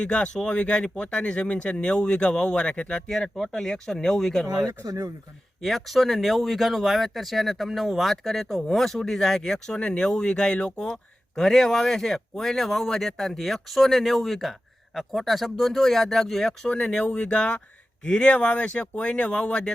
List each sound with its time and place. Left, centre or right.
0.0 s speech: left
5.6 s speech: centre